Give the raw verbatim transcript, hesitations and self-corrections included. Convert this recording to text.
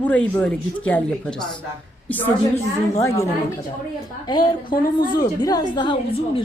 Burayı böyle git gel yaparız. İstediğimiz uzunluğa gelene kadar. Eğer kolumuzu biraz daha uzun bir